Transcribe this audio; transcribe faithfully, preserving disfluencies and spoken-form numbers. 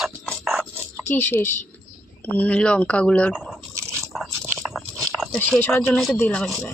কি শেষ? লঙ্কাগুলো। তো শেষ হওয়ার জন্যই তো দিলাম এগুলো।